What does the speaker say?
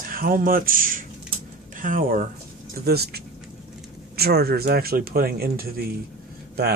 How much power this charger is actually putting into the battery.